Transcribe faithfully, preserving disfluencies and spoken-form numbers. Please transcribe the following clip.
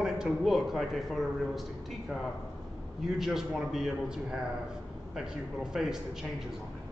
It to look like a photorealistic teacup. You just want to be able to have a cute little face that changes on it.